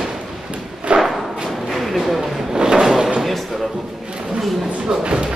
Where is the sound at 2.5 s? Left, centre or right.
Right.